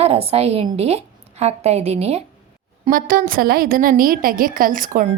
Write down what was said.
ರಸ ಹಿಂಡಿ ಹಾಕ್ತಾಯಿದ್ದೀನಿ. ಮತ್ತೊಂದು ಸಲ ಇದನ್ನು ನೀಟಾಗಿ ಕಲಿಸ್ಕೊಂಡು.